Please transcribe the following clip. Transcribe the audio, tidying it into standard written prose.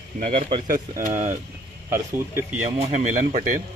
नगर परिषद हरसूद के सीएमओ हैं मिलन पटेल।